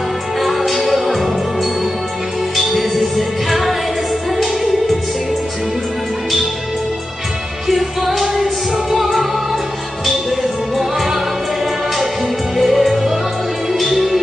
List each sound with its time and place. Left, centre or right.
0.4 s music: centre
7.6 s music: centre
12.5 s music: centre